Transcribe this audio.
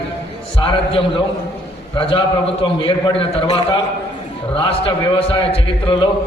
సారథ్యంలో ప్రజాప్రభుత్వం ఏర్పడిన తర్వాత రాష్ట్ర వ్యవసాయ చరిత్రలో.